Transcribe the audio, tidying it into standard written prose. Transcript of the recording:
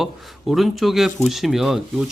오른쪽에 보시면 요